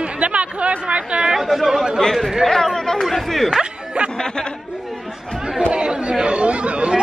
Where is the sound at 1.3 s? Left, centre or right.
Centre.